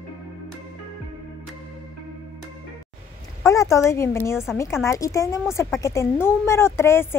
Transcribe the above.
Hola a todos y bienvenidos a mi canal y tenemos el paquete número 13.